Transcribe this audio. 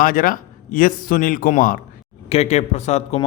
Hajara, S Sunil Kumar, K K Prasad Kumar.